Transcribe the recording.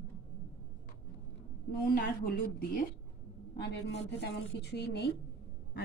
নুন আর হলুদ দিয়ে, আর এর মধ্যে তেমন কিছুই নেই। আর